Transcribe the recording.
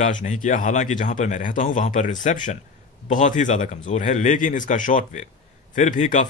नहीं किया। हालांकि जहां पर मैं रहता हूं वहां पर रिसेप्शन बहुत ही ज़्यादा कमज़ोर है, लेकिन इसका शॉर्ट वेव फिर भी काफ़ी।